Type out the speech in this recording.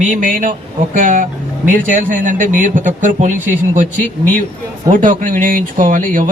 మీ main ఒక మీరు చేయాల్సింది ఏంటంటే మీరు ప్రతి ఒక్కరు పోలింగ్ స్టేషన్కి వచ్చి మీ ఓటు హక్కును వినియోగించుకోవాలి.